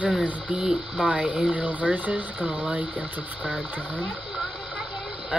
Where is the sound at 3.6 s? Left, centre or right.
Right.